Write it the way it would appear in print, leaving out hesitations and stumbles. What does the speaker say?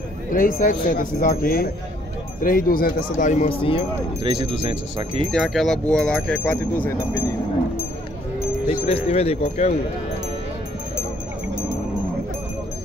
3.700 esses aqui. 3.200 essa daí mansinha. 3.200 essa aqui. Tem aquela boa lá que é 4.200 a pedida. Tem preço de vender qualquer um.